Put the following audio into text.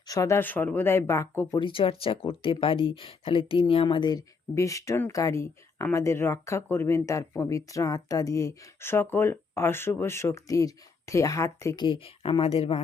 সদা সর্বদাই বাক্য পরিচর্যা করতে পারি, তাহলে তিনি আমাদের বেষ্টনকারী, আমাদের রক্ষা করবেন তার পবিত্র আত্মা দিয়ে, সকল অশুভ শক্তির হাত থেকে আমাদের।